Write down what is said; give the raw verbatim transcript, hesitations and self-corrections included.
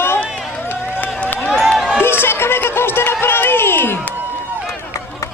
Да изчакаме какво ще направи!